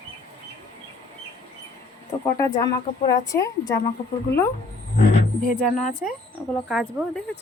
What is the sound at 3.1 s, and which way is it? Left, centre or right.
Speech, centre.